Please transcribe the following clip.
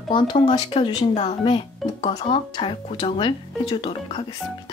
번 통과시켜 주신 다음에 묶어서 잘 고정을 해주도록 하겠습니다.